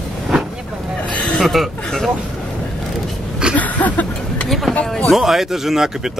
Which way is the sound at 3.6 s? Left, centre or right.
Left.